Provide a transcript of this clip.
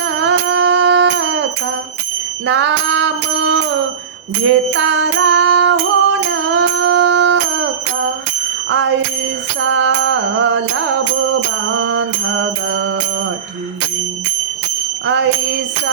नका, नाम घेता राहू नका. ऐसा लाभ बांधा गाठी, ऐसा.